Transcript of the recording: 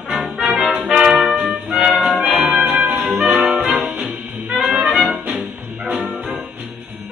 (no speech)